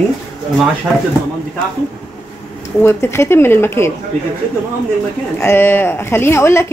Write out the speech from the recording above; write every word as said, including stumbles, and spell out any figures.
ومعاه شهادة الضمان بتاعته. وبتتختم من المكان. بتتختم آه من المكان. آه خليني أقول لك.